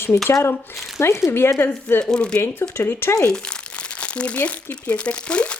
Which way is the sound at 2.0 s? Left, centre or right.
Centre.